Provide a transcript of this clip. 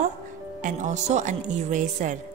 and also an eraser.